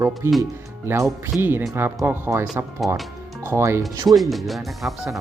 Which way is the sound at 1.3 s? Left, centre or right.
Right.